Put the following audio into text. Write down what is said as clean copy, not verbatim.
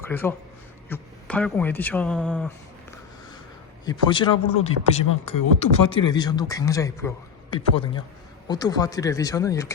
그래서 680 에디션 이 버질 아블로도 이쁘지만 그 오트 부아티르 에디션도 굉장히 이쁘거든요. 오트 부아티르 에디션은 이렇게.